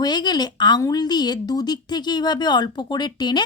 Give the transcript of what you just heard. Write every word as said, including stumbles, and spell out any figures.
হয়ে গেলে আঙুল দিয়ে দুদিক থেকে এইভাবে অল্প করে টেনে।